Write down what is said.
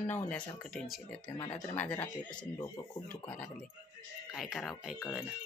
न होण्यासारखं टेन्शन येतं मला तर. माझं रात्रीपासून डोकं खूप दुखायला लागले, काय करावं काय कळेना.